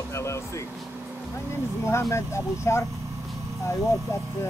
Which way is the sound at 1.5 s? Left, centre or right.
Left.